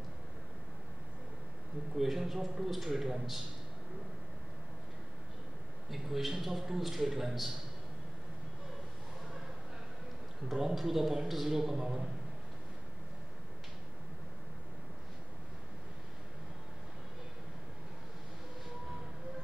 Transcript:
Equations of two straight lines. Equations of two straight lines drawn through the point 0, 1.